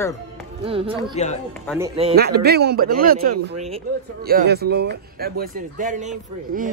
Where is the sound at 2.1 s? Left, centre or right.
Right.